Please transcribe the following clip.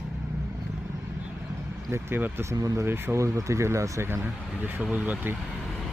দেখতে পাচ্ছেন বন্ধুরা, সবুজ বাতি জ্বলে আছে এখানে, এই যে সবুজ বাতি।